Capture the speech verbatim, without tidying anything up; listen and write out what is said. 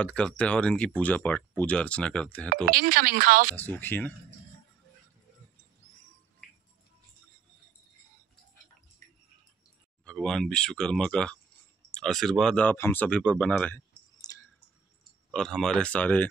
करते हैं और इनकी पूजा पाठ पूजा अर्चना करते हैं। तो Incoming call. सूखी है ना। भगवान विश्वकर्मा का आशीर्वाद आप हम सभी पर बना रहे और हमारे सारे।